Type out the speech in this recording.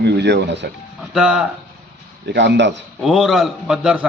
विजय होण्यासाठी? आता एक अंदाज. ओव्हरऑल मतदारसंघ.